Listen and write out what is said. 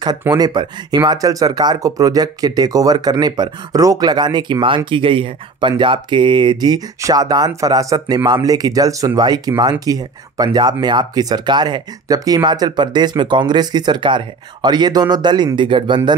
खत्म होने पर हिमाचल सरकार को प्रोजेक्ट के टेक ओवर करने पर रोक लगाने की मांग की गई है। पंजाब के एएजी शादान फरासत ने मामले की जल्द सुनवाई की मांग की है। पंजाब में आपकी सरकार है, जबकि हिमाचल प्रदेश में कांग्रेस की सरकार है और ये दोनों दल इंडी गठबंधन।